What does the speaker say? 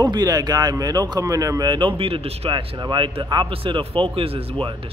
Don't be that guy, man. Don't come in there, man. Don't be the distraction, all right? The opposite of focus is what?